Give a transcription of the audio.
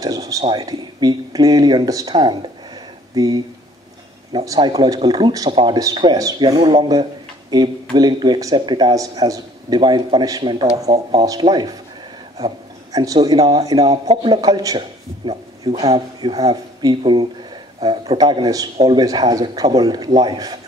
As a society, we clearly understand the psychological roots of our distress. We are no longer willing to accept it as divine punishment or past life. And so in our popular culture, you have people, protagonist always has a troubled life.